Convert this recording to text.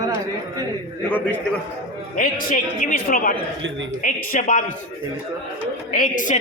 121 रुपये, 122, 100.